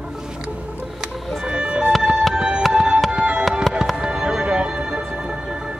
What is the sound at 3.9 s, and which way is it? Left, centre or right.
Fireworks, right.